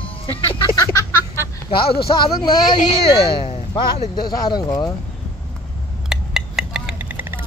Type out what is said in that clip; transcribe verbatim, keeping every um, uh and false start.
Gạo tôi xa lắm đấy. Phá lịch đỡ xa đang có.